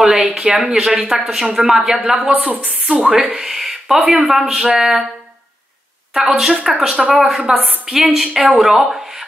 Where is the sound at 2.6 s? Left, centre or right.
Right.